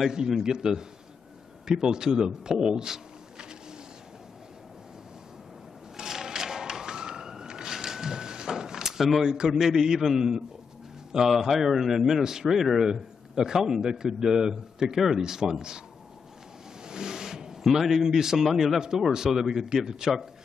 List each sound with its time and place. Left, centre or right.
0.4 s a man's voice: centre
5.9 s thump: centre
9.5 s a man's voice: centre
16.8 s a sound: centre
17.6 s a man's voice: centre